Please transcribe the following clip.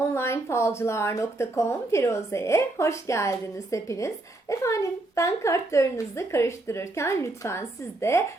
Onlinefalcilar.com Firuze'ye hoş geldiniz hepiniz. Efendim, ben kartlarınızı karıştırırken lütfen siz de